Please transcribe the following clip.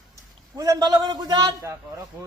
কুজান, ভালো করে কুজান। করো।